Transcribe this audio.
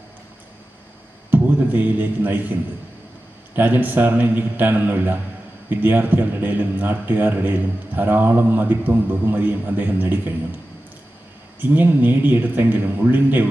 ഭൂതതയിലേക്ക് നയിക്കുന്നത്. രാജൻ സാറിനെ ഇനി കിട്ടാനൊന്നുമില്ല. വിദ്യാർത്ഥികളുടെ ഇടയിലും നാട്ടുകാരുടെ ഇടയിലും ധാരാളം മതിപ്പും ബഹുമതിയും അദ്ദേഹം നേടിക്കഴിഞ്ഞു. ഇങ്ങനെ നേടിയെടുത്തെങ്കിലും ഉള്ളിന്റെ